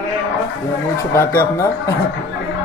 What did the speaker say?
मुंह छुपाते अपना।